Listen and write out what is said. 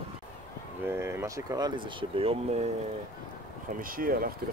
ומה שקרה לי זה שביום חמישי הלכתי.